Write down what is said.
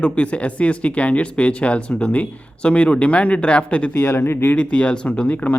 Rupees SC ST candidates pay చేయాల్సి ఉంటుంది. So మీరు డిమాండ్ డ్రాఫ్ట్ అయితే తీయాలండి, డీడీ తీయాల్సి ఉంటుంది. ఇక్కడ.